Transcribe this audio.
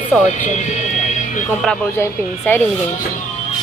Sorte em comprar bolo de aipim. Sério, gente.